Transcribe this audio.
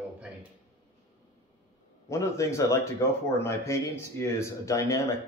Paint. One of the things I like to go for in my paintings is a dynamic